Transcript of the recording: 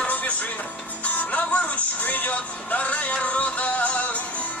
Рубежи. На выручку идет вторая рота.